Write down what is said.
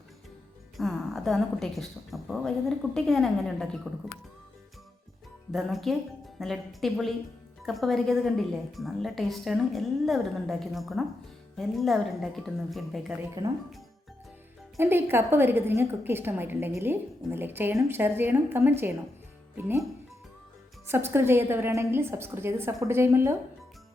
അതാണ് കുട്ടിക്ക് ഇഷ്ടം. അപ്പോൾ വൈകുന്നേരം കുട്ടിക്ക് ഞാൻ അങ്ങനെ ഉണ്ടാക്കി കൊടുക്കും. ഇതാ നോക്കിയേ, നല്ല അടിപൊളി കപ്പ വരകിയത് കണ്ടില്ലേ? നല്ല ടേസ്റ്റാണ്. എല്ലാവരും ഒന്ന് ഉണ്ടാക്കി നോക്കണം. എല്ലാവരും ഉണ്ടാക്കിയിട്ടൊന്ന് ഫീഡ്ബാക്ക് അറിയിക്കണം. എന്റെ ഈ കപ്പ വരകിയത് നിങ്ങൾക്കൊക്കെ ഇഷ്ടമായിട്ടുണ്ടെങ്കിൽ ഒന്ന് ലൈക്ക് ചെയ്യണം, ഷെയർ ചെയ്യണം, കമൻറ്റ് ചെയ്യണം. പിന്നെ സബ്സ്ക്രൈബ് ചെയ്യാത്തവരാണെങ്കിൽ സബ്സ്ക്രൈബ് ചെയ്ത് സപ്പോർട്ട് ചെയ്യുമല്ലോ.